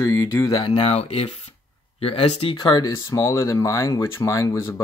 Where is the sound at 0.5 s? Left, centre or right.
Left.